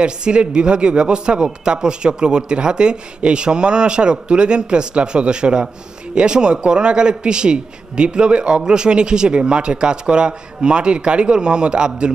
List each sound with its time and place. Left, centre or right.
0.0 s a man's voice: right